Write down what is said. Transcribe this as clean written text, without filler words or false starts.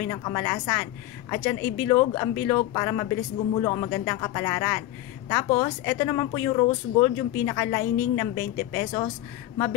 Ng kamalasan. At yan ay bilog, ang bilog para mabilis gumulong ang magandang kapalaran. Tapos, eto naman po yung rose gold, yung pinaka-lining ng 20 pesos. Mabilis.